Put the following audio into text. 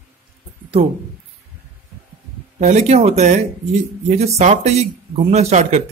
तो पहले क्या होता है, ये जो शाफ्ट है ये घूमना स्टार्ट करती।